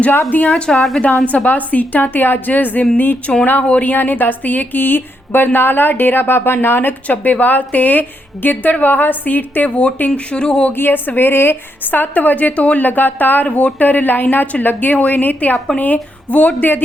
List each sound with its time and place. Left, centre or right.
0.4 s a woman's voice: centre
1.2 s a woman's voice: left
3.6 s speech: left
7.1 s a woman's voice: left
10.7 s a woman's voice: left
15.5 s a woman's voice: centre
15.8 s a woman's voice: left